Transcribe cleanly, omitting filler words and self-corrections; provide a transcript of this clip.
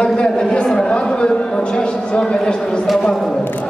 Иногда это не срабатывает, но чаще всего, конечно же, срабатывает.